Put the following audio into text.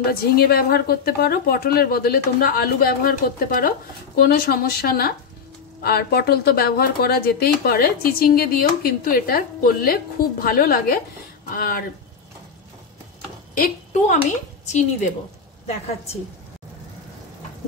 ঝিঙে ব্যবহার করতে পারো, পটলের বদলে তোমরা আলু ব্যবহার করতে পারো, কোনো সমস্যা না। আর পটল তো ব্যবহার করা যেতেই পারে, চিচিঙ্গে দিয়েও কিন্তু এটা করলে খুব ভালো লাগে। আর একটু আমি চিনি দেব, দেখাচ্ছি।